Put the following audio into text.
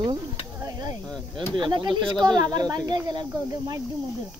আমি স্কুল আবার বাংলা জেলার গগে মাইক দিমু।